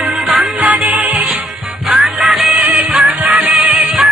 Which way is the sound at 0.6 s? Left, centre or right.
Right.